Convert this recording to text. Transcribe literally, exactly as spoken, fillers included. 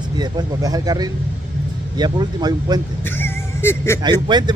Y después volvés al carril. Y ya por último hay un puente. Hay un puente.